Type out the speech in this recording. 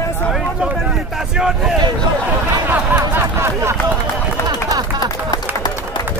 ¡Felicitaciones!